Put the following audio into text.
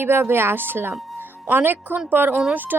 কিভাবে আসলাম। অনেকক্ষণ পর অনুষ্ঠান।